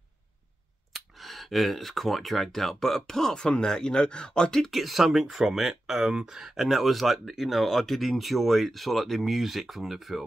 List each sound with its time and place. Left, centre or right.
0.9 s speech: centre
4.6 s speech: centre